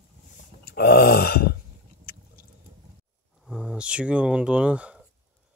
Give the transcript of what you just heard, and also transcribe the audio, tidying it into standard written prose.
지금 온도는